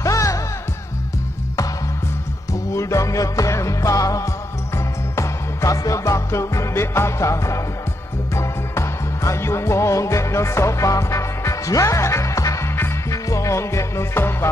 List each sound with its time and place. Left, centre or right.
0.0 s music: left
2.5 s music: left